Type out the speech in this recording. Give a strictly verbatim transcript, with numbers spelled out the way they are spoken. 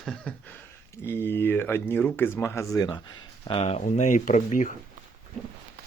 І одні руки з магазина. А, у неї пробіг.